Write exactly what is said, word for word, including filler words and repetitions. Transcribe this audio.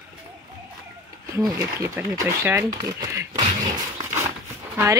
देखिए परमी परेशान। अरे।